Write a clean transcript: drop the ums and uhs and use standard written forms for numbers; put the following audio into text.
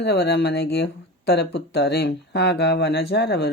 ರವರ ಮನೆಗೆ ತಲುಪುತ್ತಾರೆ. ಆಗ ವನಜಾರವರು.